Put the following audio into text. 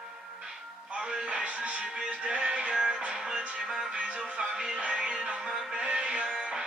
Our relationship is dead, yeah. Too much in my veins, you'll find me laying on my bed, yeah.